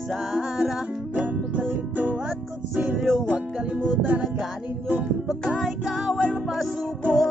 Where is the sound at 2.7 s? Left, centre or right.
Centre.